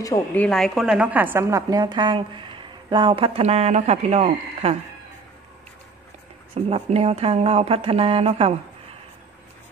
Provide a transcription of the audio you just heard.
โชคดีหลายคนแล้วเนาะค่ะ สำหรับแนวทางลาวพัฒนาเนาะค่ะพี่น้องค่ะ สำหรับแนวทางลาวพัฒนาเนาะค่ะ